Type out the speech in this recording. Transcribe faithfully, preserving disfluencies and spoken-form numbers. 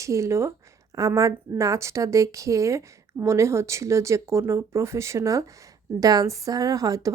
ছিল। আমার নাচটা দেখে মনে হচ্ছিল যে কোনো প্রফেশনাল ডান্সার হয়তো।